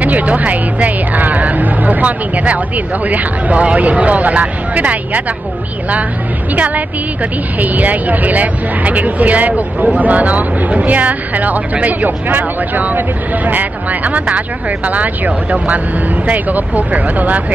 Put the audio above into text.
跟住都係即係好方便嘅，即係我之前都好似行過影過㗎啦。跟住但係而家就好熱啦，依家咧啲嗰啲氣咧熱氣咧係勁似咧焗爐咁樣咯。依家係咯，我準備溶啦我個妝。同埋啱啱打咗去 Bellagio 度問，即係嗰個 poker 嗰度啦，佢。